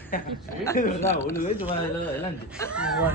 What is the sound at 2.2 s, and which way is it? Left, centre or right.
Speech, centre.